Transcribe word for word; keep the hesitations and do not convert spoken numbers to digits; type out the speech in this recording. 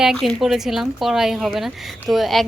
একদিন পরেছিলাম, পরাই হবে না। তো এক।